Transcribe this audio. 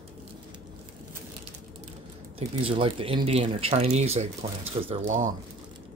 I think these are like the Indian or Chinese eggplants because they're long.